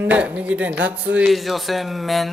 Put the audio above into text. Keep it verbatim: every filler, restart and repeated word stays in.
で、右手に脱衣所洗面。